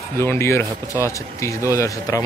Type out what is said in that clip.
John Deere है 5036 2017।